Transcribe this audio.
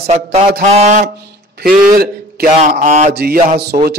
सकता था। फिर क्या आज यह सोच।